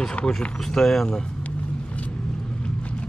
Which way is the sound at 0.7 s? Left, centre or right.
Centre.